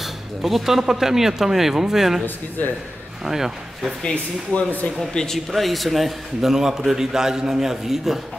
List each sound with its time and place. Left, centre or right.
0.0 s a man's voice: centre
2.6 s a man's voice: left
3.3 s a man's voice: centre
4.0 s speech: left
5.1 s speech: centre
5.5 s a man's voice: centre